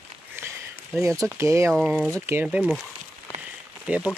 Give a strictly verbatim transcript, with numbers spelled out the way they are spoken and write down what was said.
Bây giờ rất kế rất kế bé mù bé bốc.